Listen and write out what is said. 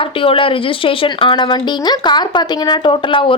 ஆர்டிஓவில் registration ஆன வண்டிங்க. Car பார்த்தீங்கன்னா டோட்டலாக.